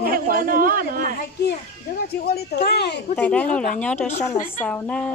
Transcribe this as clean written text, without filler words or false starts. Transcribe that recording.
Tais dab laug lawv nyob rau sab Los Xaus na.